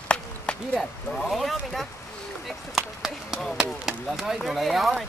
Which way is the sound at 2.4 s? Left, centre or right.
Centre.